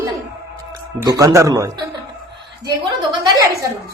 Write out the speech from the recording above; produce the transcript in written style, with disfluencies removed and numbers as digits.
দোকানদার নয়, যে কোনো দোকানদারই আবিষ্কার করেছে।